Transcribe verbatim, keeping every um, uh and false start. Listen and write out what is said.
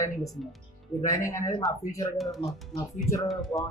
Training ఇస్తున్నారు. ఈ training అనేది మా ఫ్యూచర్ మా ఫ్యూచర్ బాగుంటుంది.